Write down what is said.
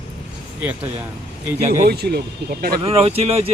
এই একটা এই জায়গায় হয়েছিল ঘটনাটা? ঘটনা হয়েছিল যে।